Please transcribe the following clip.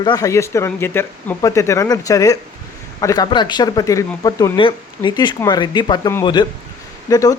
தான் highest run getter, 38 run அடித்தார். அதுக்கப்புறம் அக்ஷர் பட்டேல் 31, நிதிஷ்குமார் ரெட்டி 19. இதை தவிர்த்து.